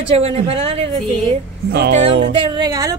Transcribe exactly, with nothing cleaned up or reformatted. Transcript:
Nochebuena es para dar y recibir. No. Usted da un de regalo.